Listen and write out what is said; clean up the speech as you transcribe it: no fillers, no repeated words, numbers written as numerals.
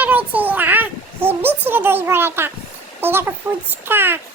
রয়েছে, হেভি ছিল দই বড়াটা। এই দেখো ফুচকা।